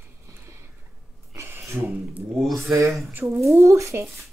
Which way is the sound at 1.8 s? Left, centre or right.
Right.